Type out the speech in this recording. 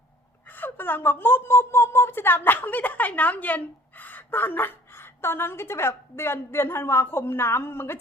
ฝรั่งบอก move move move move ฉันอาบน้ำไม่ได้น้ำเย็น ตอนนั้นก็จะแบบเดือนธันวาคมน้ำมันก็